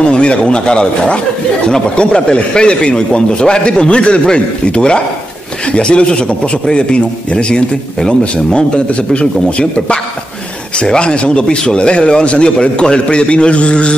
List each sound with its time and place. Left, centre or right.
0.0 s a man's voice: left